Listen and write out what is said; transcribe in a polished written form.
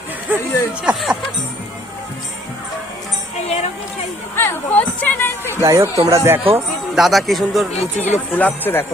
যাই হোক, তোমরা দেখো দাদা কি সুন্দর লুচিগুলো ফুলাচ্ছে, দেখো।